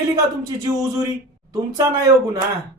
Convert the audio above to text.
केली का तुमची जीव हुजुरी? तुमचा नाही हो गुन्हा.